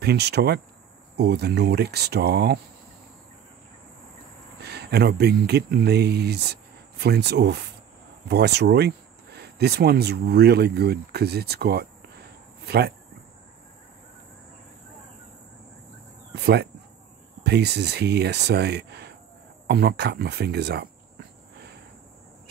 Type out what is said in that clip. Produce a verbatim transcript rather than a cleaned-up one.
Pinch type or the Nordic style. And I've been getting these flints off Viceroy. This one's really good because it's got flat flat pieces here, so I'm not cutting my fingers up.